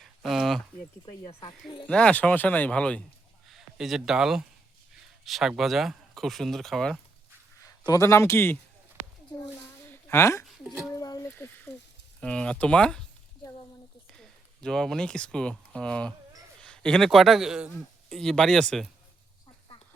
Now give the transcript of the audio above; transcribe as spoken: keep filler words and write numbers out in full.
আহ, না, সমস্যা নাই, ভালোই। এই যে ডাল, শাক ভাজা, খুব সুন্দর খাবার। তোমাদের নাম কি? হ্যাঁ, আহ, আর তোমার? জবামণি কিসকু। আহ, এখানে কয়টা আহ, ইয়ে বাড়ি আছে?